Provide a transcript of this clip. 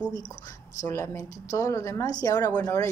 Cúbico, solamente todo lo demás. Y ahora, bueno, ahora